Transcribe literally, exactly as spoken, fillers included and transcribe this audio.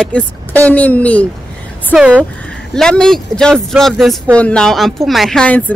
It's paining me. So let me just drop this phone now and put my hands in.